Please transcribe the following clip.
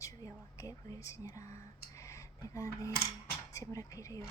주 여호와께 보일지니라. 내가 내 제물의 피를.